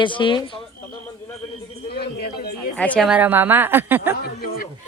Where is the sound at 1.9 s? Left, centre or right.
Left.